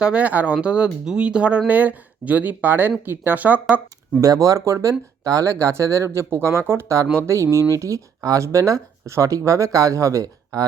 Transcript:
হবে। আর অন্তত দুই ধরনের যদি পারেন কীটনাশক ব্যবহার করবেন, তাহলে গাছেদের যে পোকামাকড় তার মধ্যে ইমিউনিটি আসবে না, সঠিকভাবে কাজ হবে। আর।